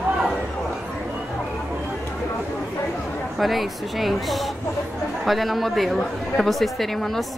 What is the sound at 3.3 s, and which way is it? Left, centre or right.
A woman's voice, centre.